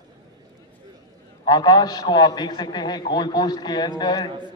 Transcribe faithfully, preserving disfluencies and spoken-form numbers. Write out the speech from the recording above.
आकाश को आप देख सकते हैं गोल पोस्ट के अंदर।